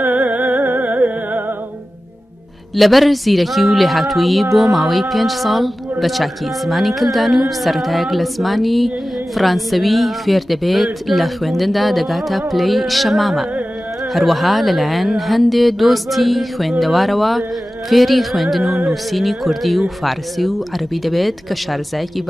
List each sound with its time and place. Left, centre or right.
0.0 s music: right
2.7 s a woman's voice: centre